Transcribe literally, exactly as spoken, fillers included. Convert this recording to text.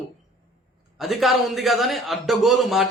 అధికారం ఉంది కదా అని అడ్డగోలు.